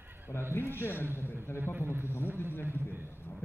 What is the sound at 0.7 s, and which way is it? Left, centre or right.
Speech, left.